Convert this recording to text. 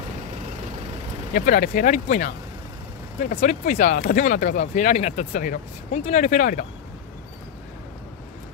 やっぱりあれフェラーリっぽいな。なんかそれっぽいさ、建物あったからさ、フェラーリになったって言ってたんだけど、本当にあれフェラーリだ。